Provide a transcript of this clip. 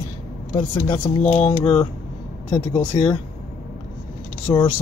But it's got some longer tentacles here. So